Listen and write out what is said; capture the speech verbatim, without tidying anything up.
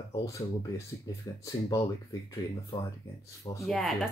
Also will be a significant symbolic victory in the fight against fossil Yeah, fuel.